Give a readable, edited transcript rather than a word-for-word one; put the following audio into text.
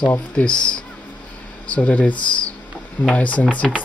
Off this so that it's nice and sits.